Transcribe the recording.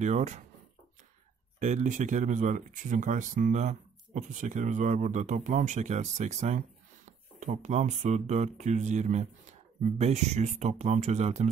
Diyor. 50 şekerimiz var 300'ün karşısında. 30 şekerimiz var burada. Toplam şeker 80. Toplam su 420. 500 toplam çözeltimiz.